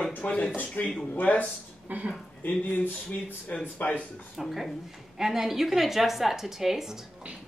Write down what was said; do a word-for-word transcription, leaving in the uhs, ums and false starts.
On twentieth Street West, Indian Sweets and Spices. Okay. And then you can adjust that to taste.